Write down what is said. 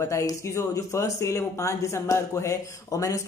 बताई। इसकी जो फर्स्ट सेल है वो 5 दिसंबर को है और मैंने उसके